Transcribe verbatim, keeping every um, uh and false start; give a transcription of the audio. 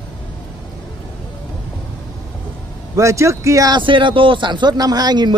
Về chiếc Kia Cerato sản xuất năm hai nghìn mười.